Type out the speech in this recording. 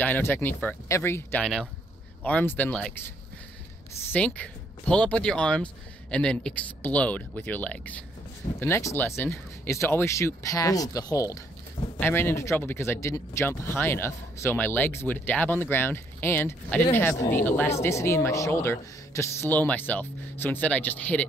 Dyno technique for every dyno: arms then legs. Sink, pull up with your arms, and then explode with your legs. The next lesson is to always shoot past the hold. I ran into trouble because I didn't jump high enough, so my legs would dab on the ground, and I didn't have the elasticity in my shoulder to slow myself. So instead I just hit it.